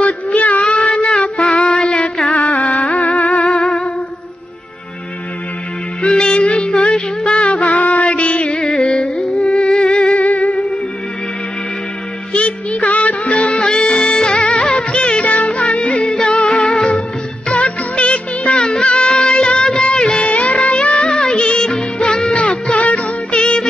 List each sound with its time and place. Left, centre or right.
0.0 s a sound: left
0.7 s music: left
2.3 s music: left
3.6 s music: centre
6.0 s music: centre
8.6 s music: centre
9.5 s music: left
10.2 s music: left
12.3 s music: left
17.5 s music of bollywood: left
19.8 s music: left
22.3 s music: left
23.4 s music: left